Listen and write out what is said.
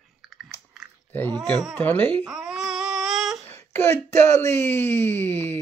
There you go, Dolly. Good Dolly!